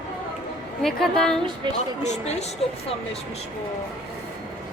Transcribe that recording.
Ne kadar? 65 95'miş bu.